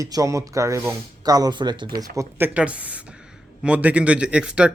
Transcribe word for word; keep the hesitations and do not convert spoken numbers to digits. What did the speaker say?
চমৎকার এবং কালারফুল একটা ড্রেস। প্রত্যেকটার মধ্যে কিন্তু যে এক্সট্রা।